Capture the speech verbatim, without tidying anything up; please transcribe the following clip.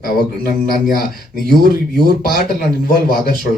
ಅವಾಗ ನನ್ನ ನಾನು ಯಾ ಇವ್ರ ಇವ್ರ ಪಾರ್ಟಲ್ಲಿ ನಾನು ಇನ್ವಾಲ್ವ್ ಆಗಷ್ಟೊಳಗಡೆ.